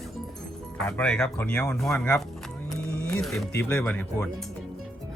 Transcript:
ขาดไปเลยครับข้าวเหนียวฮ้อนๆครับนี่เต็มติ๊บเลยวันนี้พูด